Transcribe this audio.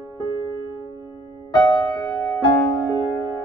(no speech)